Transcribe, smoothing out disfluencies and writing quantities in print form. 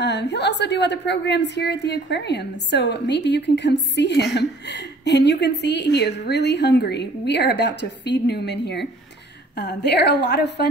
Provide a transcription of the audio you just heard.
He'll also do other programs here at the aquarium, so maybe you can come see him. And you can see he is really hungry. We are about to feed Newman here. They are a lot of fun.